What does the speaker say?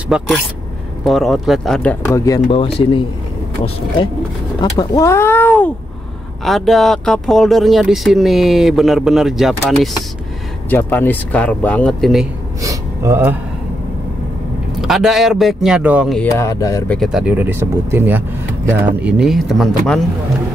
Bak ya. Power outlet ada bagian bawah sini kosong. Apa? Wow, ada cup holdernya di sini. Benar-benar Japanese car banget ini. Ada airbagnya dong. Iya, ada airbagnya tadi udah disebutin ya. Dan ini teman-teman.